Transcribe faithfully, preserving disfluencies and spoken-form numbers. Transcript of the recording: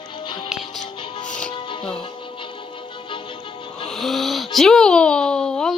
Market. No. Zero.